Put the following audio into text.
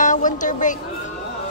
Winter break.